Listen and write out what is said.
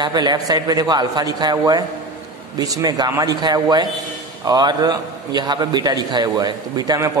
यहाँ पे left side पे देखो अल्फा दिखाया हुआ है, बीच में गामा दिखाया हुआ है और यहाँ पे बीटा दिखाया हुआ है। तो बीटा में।